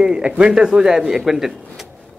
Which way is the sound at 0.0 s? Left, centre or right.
Centre.